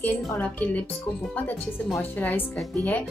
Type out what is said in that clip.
Skin और आपके lips को बहुत अच्छे से मॉइस्चराइज करती है।